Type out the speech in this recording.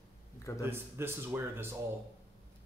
This is where this all.